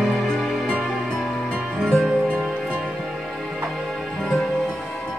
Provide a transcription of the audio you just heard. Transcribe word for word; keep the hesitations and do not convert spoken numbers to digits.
(no speech)